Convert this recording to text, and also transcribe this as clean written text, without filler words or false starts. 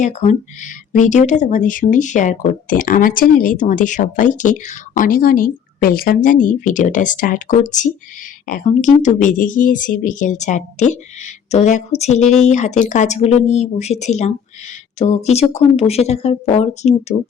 এখন ভিডিওটা তোমাদের সঙ্গে শেয়ার করতে। আমার চ্যানেলে তোমাদের সবাইকে অনেক অনেক welcome জানিয়ে ভিডিওটা স্টার্ট করছি। এখন কিন্তু বেজে গিয়েছে বিকেল 4টে। তো দেখো, ছেলের এই হাতের কাজগুলো নিয়ে বসেছিলাম। তো কিছুক্ষণ বসে থাকার পর কিন্তু